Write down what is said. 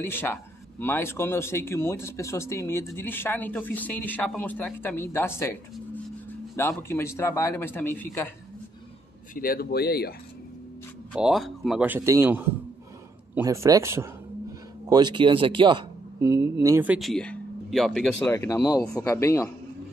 Lixar. Mas como eu sei que muitas pessoas têm medo de lixar, né? Então eu fiz sem lixar pra mostrar que também dá certo. Dá um pouquinho mais de trabalho, mas também fica filé do boi aí, ó. Ó, como agora já tem um reflexo, coisa que antes aqui, ó, nem refletia. E ó, peguei o celular aqui na mão, vou focar bem, ó.